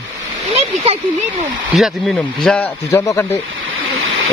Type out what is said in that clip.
Ini bisa diminum. Bisa diminum, bisa dicontohkan, Dik.